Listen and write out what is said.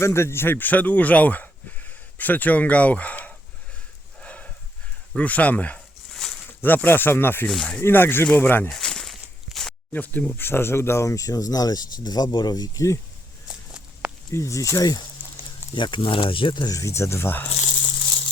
Będę dzisiaj przedłużał, przeciągał. Ruszamy. Zapraszam na film i na grzybobranie. W tym obszarze udało mi się znaleźć dwa borowiki i dzisiaj jak na razie też widzę dwa.